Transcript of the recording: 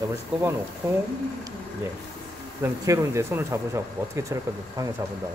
번씩 꼽아놓고, 예. 그 다음에 걔로 이제 손을 잡으셔갖고 어떻게 처리할 건지 방향 잡은 다음에.